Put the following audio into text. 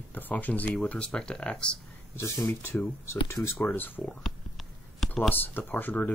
The function z with respect to x is just going to be 2, so 2 squared is 4, plus the partial derivative.